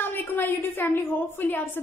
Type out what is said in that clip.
अस्सलाम my YouTube family, hopefully आप सब।